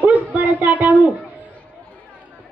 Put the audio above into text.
उर्स बरसाता हूँ।